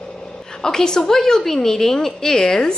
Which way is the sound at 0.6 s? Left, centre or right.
Centre.